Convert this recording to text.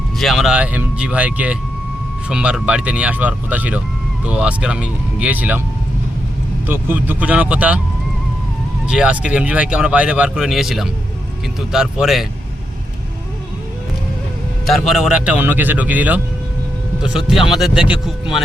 যে আমরা এমজি ভাইকে সোমবার বাড়িতে নিয়ে আসবার কথা ছিল, তো আজকের আমি গিয়েছিলাম। তো খুব দুঃখজনক কথা যে আজকের এমজি ভাইকে আমরা বাইরে বার করে নিয়েছিলাম, কিন্তু তারপরে ওরা একটা অন্য কেসে ঢুকিয়ে দিল। তো সত্যি আমাদের দেখে খুব মানে।